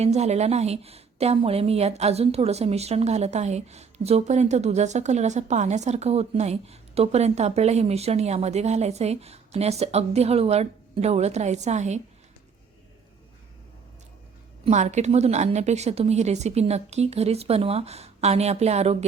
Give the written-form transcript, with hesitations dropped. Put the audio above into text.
झालेला नाही, त्यामुळे मी यात अजून थोडंसं मिश्रण घालत आहे. जोपर्यंत दुधाचा कलर असा पाण्यासारखा होत नाही तोपर्यंत आपल्याला हे मिश्रण यामध्ये घालायचं आहे आणि असं अगदी हळूवार ढवळत राहायचं आहे. मार्केटमधून आणण्यापेक्षा तुम्ही ही रेसिपी नक्की घरीच बनवा आणि आपल्या आरोग्य.